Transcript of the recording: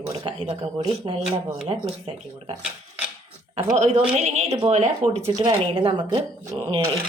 കൊടുക്കാം. ഇതൊക്കെ കൂടി നല്ലപോലെ മിക്സാക്കി കൊടുക്കാം. അപ്പോൾ ഇതൊന്നില്ലെങ്കിൽ ഇതുപോലെ പൊടിച്ചിട്ട് വേണമെങ്കിൽ നമുക്ക്.